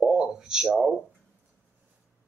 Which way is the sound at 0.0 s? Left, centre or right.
Centre.